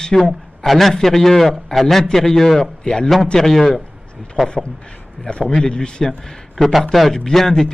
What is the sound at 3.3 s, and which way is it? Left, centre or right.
Speech, centre.